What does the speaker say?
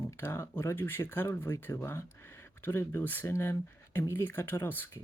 Urodził się Karol Wojtyła, który był synem Emilii Kaczorowskiej.